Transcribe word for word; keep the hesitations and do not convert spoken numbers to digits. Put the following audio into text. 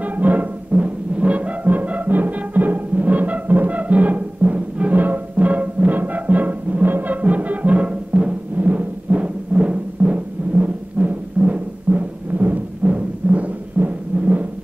(no speech)